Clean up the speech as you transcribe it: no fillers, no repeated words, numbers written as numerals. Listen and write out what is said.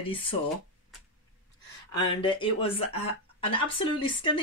Saw, and it was an absolutely stunning.